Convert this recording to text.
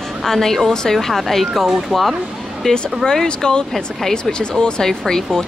And they also have a gold one. This rose gold pencil case, which is also $3.49.